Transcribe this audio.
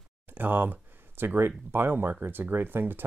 It's a great biomarker. It's a great thing to